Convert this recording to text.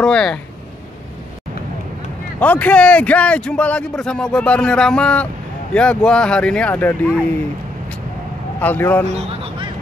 Oke guys, jumpa lagi bersama gue Baruni Rama. Ya, gue hari ini ada di Aldiron.